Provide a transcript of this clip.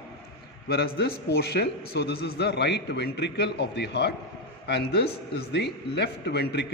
Whereas this portion, so this is the right ventricle of the heart and this is the left ventricle.